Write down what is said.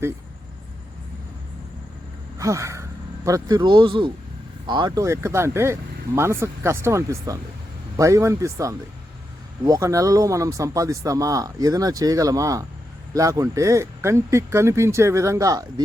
ప్రతిరోజు ఆటో ఎక్కుతా అంటే మనసుకు కష్టం అనిపిస్తుంది, భయం అనిపిస్తుంది. ఒక నెలలో మనం సంపాదిస్తామా, ఏదైనా చేయగలమా, లేకుంటే కంటికి కనిపించే విధంగా.